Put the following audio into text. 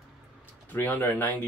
390.